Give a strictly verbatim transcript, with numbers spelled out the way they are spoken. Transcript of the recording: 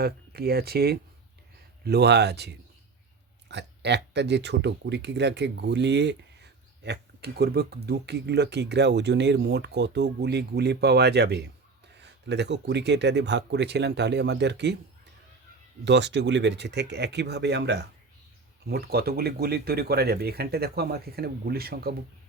কি আছে? লোহা আছে। আর একটা যে ছোট কুড়ি কিগ্রাকে গলিয়ে এক কী করবো, দু কিগ্রা কিগ্রা ওজনের মোট কতগুলি গুলি পাওয়া যাবে? তাহলে দেখো, কুড়িকে এটা দিয়ে ভাগ করেছিলাম, তাহলে আমাদের কি দশটি গুলি বেরোচ্ছে। ঠিক একইভাবে আমরা মোট কতগুলি গুলি তৈরি করা যাবে? এখানটা দেখো, আমাকে এখানে গুলির সংখ্যা।